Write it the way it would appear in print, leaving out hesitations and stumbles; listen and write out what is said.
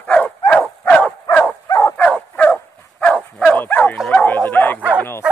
They're all treeing real good. The dags, they can all